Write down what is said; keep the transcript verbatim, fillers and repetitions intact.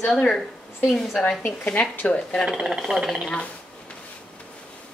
Other things that I think connect to it that I'm gonna plug in now.